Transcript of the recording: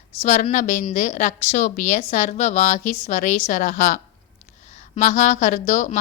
ஸ்வர்ணபிந்து ரக்ஷோபிய சர்வவாகீஸ்வரேஸ்வரஹ. மகாஹர்தோ.